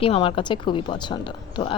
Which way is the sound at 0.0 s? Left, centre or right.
Left.